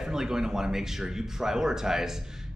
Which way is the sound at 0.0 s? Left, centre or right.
Centre.